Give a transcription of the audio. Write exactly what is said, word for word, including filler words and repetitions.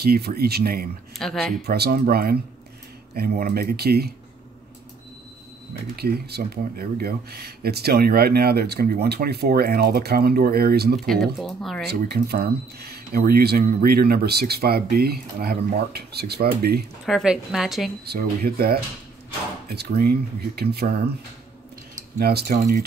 Key for each name. Okay. So you press on Brian, and we want to make a key. Make a key at some point. There we go. It's telling you right now that it's gonna be one twenty-four and all the Commodore areas in the pool. In the pool, all right. So we confirm. And we're using reader number six five B, and I have it marked six five B. Perfect, matching. So we hit that. It's green. We hit confirm. Now it's telling you